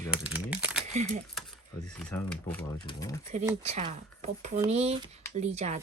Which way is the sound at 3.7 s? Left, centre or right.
Centre.